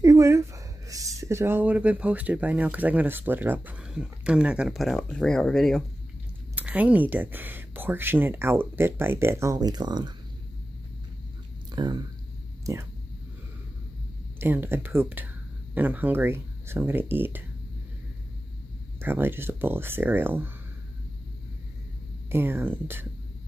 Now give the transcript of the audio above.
It all would have been posted by now because I'm going to split it up. I'm not going to put out a 3-hour video. I need to portion it out bit by bit all week long. Yeah. And I pooped and I'm hungry, so I'm going to eat probably just a bowl of cereal. And